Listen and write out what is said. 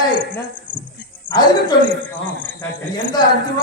என்ன? அருகு சொன்னீர். சரி, சரி. எந்த அர்ஜுனா?